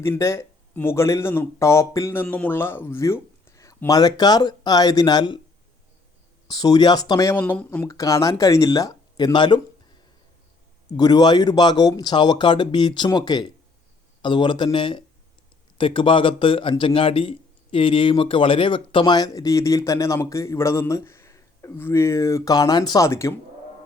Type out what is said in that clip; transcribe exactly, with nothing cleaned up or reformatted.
ഇതിന്റെ മുകളിൽ നിന്നും ടോപ്പിൽ നിന്നുമുള്ള വ്യൂ. മഴക്കാർ ആയതിനാൽ സൂര്യാസ്തമയമൊന്നും നമുക്ക് കാണാൻ കഴിഞ്ഞില്ല. എന്നാലും ഗുരുവായൂർ ഭാഗവും ചാവക്കാട് ബീച്ചുമൊക്കെ, അതുപോലെ തന്നെ തെക്ക് ഭാഗത്ത് അഞ്ചങ്ങാടി ഏരിയയുമൊക്കെ വളരെ വ്യക്തമായ രീതിയിൽ തന്നെ നമുക്ക് ഇവിടെ നിന്ന് കാണാൻ സാധിക്കും.